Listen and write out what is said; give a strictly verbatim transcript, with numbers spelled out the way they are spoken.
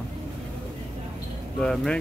The main.